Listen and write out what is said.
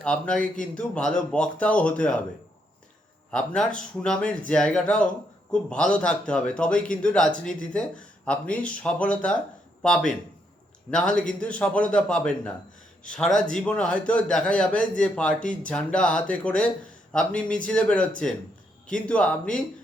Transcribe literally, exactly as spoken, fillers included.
আপনাকে কিন্তু ভালো বক্তাও হতে হবে, আপনার সুনামের জায়গাটাও খুব ভালো থাকতে হবে, তবেই কিন্তু রাজনীতিতে আপনি সফলতা পাবেন, না হলে কিন্তু সফলতা পাবেন না। সারা জীবন হয়তো দেখা যাবে যে পার্টির ঝান্ডা হাতে করে আপনি মিছিলে বেরোচ্ছেন, কিন্তু আপনি।